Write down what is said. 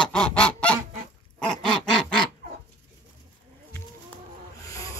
(no speech)